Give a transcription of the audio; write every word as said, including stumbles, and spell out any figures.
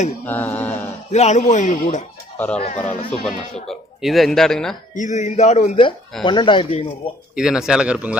ஆ, ஆ. இதுல அனுபவம் எங்களுக்கு கூட. பரவாயில்ல பரவாயில்ல, சூப்பர்ண்ணா சூப்பர். இது இந்த ஆடுங்கண்ணா? இது இந்த ஆடு வந்து பன்னெண்டாயிரத்தி ஐநூறுரூவா. இது என்ன சேலை கருப்புங்களா?